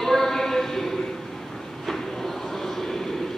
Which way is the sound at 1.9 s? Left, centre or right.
Centre.